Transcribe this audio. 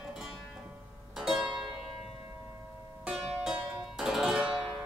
(no speech)